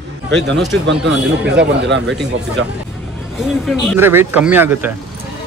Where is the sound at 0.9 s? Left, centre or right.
Right.